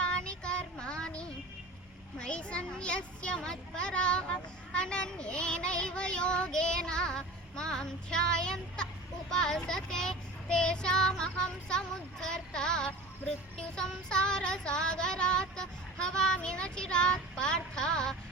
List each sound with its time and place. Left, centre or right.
0.0 s child singing: centre
2.1 s a child's voice: centre
9.3 s child singing: centre